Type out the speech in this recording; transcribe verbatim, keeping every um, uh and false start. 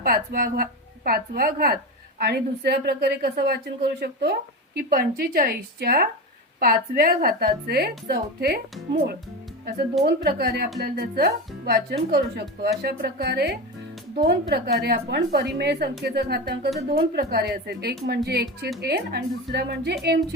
पाचवा घा पाचवा घात. आणि दुसऱ्या प्रकारे कसं वाचन करू शकतो की पंचेचाळीसच्या पाचव्या घाताचे चौथे मूळ, असं दोन प्रकारे आपल्याला त्याचं वाचन करू शकतो. अशा प्रकारे दोन प्रकारे आपण परिमेय संख्येचा घातांक तर दोन प्रकारे असेल, एक म्हणजे एक छेद एन आणि दुसरा म्हणजे एम.